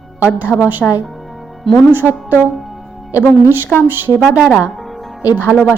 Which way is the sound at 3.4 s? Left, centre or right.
Right.